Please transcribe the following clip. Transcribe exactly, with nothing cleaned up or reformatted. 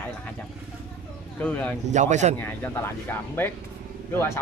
Là hai trăm. Cứ dầu vệ sinh. Ngày cho người ta làm gì cả không biết. Cứ qua.